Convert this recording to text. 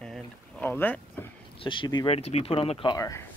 And all that. So she'll be ready to be put on the car.